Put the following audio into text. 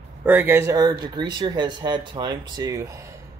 Alright guys, our degreaser has had time to